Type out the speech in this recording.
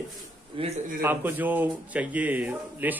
आपको जो चाहिए ले।